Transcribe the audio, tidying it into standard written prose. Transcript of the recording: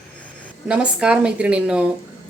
नमस्कार मैत्रिणींनो.